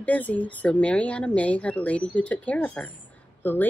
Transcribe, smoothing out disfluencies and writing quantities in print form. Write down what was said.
Busy, so Marianna May had a lady who took care of her. The